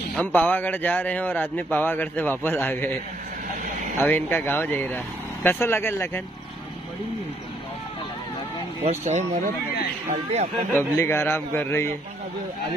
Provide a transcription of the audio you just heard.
हम पावागढ़ जा रहे हैं और आदमी पावागढ़ से वापस आ गए। अब इनका गांव जा रहा है। कसो लगल लखन? First time. Public आराम कर रही है।